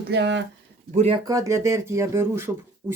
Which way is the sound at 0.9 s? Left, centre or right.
Right.